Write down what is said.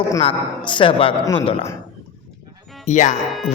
सहभाग नोंदवला. या.